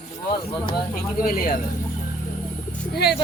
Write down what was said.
বল বল বল, ঠিকই তো বেলে যাবে।